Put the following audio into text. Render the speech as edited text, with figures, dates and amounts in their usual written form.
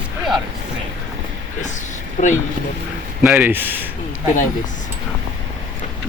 Spray. Nice. 9 days.